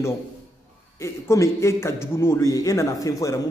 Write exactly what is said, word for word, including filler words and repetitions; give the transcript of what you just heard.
Dɔn komi e ka jugu n'olu ye, e nana fɛn fɔ yɛrɛ mun.